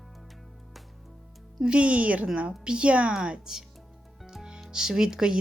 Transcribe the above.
Вірно, 5. Швидко.